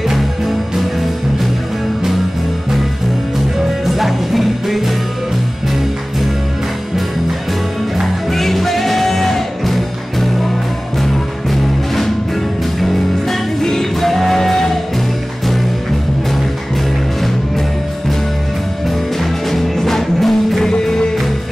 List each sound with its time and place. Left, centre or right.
3.8 s music: centre
8.0 s music: centre
11.5 s music: centre
19.5 s music: centre